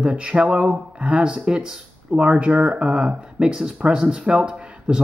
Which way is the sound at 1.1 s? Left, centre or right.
Centre.